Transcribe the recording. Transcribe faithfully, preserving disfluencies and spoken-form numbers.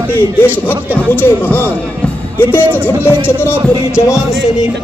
देशभक्त अमुचे महान, इथेच झटले चंद्रापुरी जवान सैनिक.